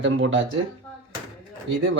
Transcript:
போட்டாச்சு. இது.